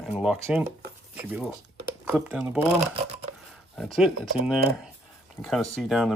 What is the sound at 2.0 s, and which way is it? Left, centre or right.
Speech, centre.